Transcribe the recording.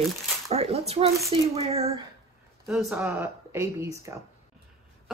All right, let's run see where those ABs go.